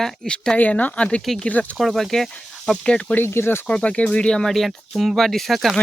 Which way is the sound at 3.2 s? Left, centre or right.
Left.